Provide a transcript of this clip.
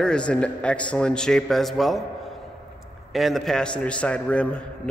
Is in excellent shape as well. And the passenger side rim,